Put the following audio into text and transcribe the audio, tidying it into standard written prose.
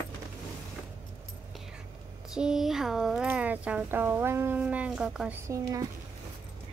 之後呢，就到 Wing Wing Man 嗰個先啦。